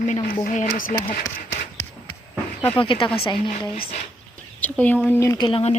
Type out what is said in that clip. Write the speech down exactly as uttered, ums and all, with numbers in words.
Ng buhay halos lahat. Papakita ko sa inyo, guys. Tsaka yung onion, kailangan.